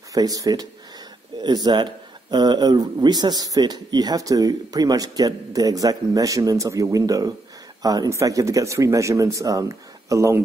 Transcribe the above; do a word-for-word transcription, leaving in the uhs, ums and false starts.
Face fit is that uh, a recessed fit, you have to pretty much get the exact measurements of your window. Uh, in fact, you have to get three measurements um, along.